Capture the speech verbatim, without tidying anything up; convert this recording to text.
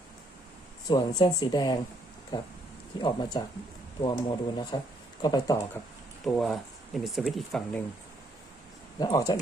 ส่วนเส้นสีแดงครับที่ออกมาจากตัวโมดูลนะครับ ก็ไปต่อกับตัว limit switch อีกฝั่งหนึ่ง และออกจาก